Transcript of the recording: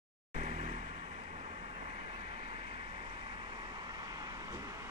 (no speech)